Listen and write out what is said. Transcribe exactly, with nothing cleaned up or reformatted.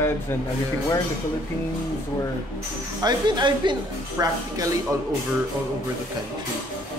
And everything. Where in the Philippines? Where? I've been I've been practically all over all over the country.